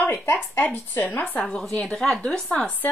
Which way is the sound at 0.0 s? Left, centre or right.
Left.